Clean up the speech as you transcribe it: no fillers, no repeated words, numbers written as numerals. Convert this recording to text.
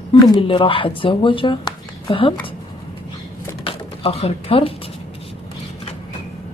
من اللي راح أتزوجه، فهمت؟ آخر كرت.